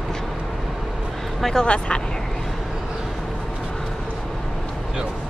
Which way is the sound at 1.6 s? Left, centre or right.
Centre.